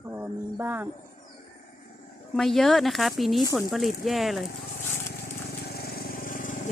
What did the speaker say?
พอมีบ้าง ไม่เยอะนะคะ ปีนี้ผลผลิตแย่เลย